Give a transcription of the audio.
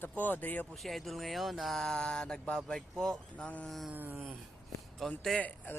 Ito po, dayo po si Idol ngayon, nagbabike po ng kaunti.